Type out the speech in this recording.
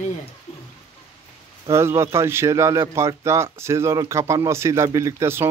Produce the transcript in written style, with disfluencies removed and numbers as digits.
Özvatan Şelale Park'ta sezonun kapanmasıyla birlikte son